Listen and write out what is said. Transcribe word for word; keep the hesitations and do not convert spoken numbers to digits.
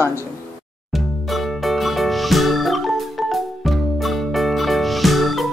Dungeon.